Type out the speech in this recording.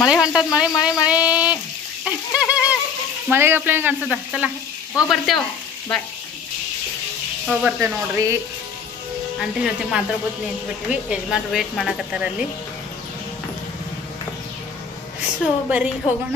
ಮಳೆ ಹೊಂಟದ, ಮಳೆ ಮಳೆ ಮಳೆ ಮಳೆಗಪ್ಲೆ ಕಾಣ್ತದ. ಚಲ ಹೋಗಿ ಬರ್ತೇವೆ, ಬಾಯ್. ಹೋಗಿ ಬರ್ತೇವೆ ನೋಡ್ರಿ. ಆಂಟಿ ಜೊತೆ ಮಾತಾಡ್ಬೋದು ನಿಂತ್ಬಿಟ್ವಿ. ಯಜಮಾನ್ರು ವೇಟ್ ಮಾಡಕತ್ತಾರಲ್ಲಿ. ಸೊ ಬರ್ರಿ ಹೋಗೋಣ.